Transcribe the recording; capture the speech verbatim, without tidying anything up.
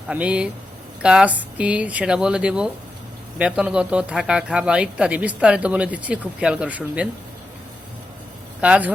আমি কাজ কি সেটা বলে দেব, বেতনগত, থাকা, খাবার ইত্যাদি বিস্তারিত বলে দিচ্ছি, খুব খেয়াল করে শুনবেন। কাজ।